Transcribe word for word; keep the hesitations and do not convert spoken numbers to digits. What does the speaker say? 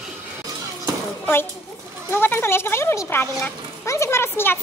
Ой. Ну вот, Антон, я же говорю, рули правильно. Он Дед Мороз смеяться.